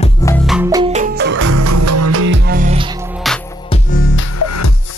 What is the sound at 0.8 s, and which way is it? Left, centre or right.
Music, right.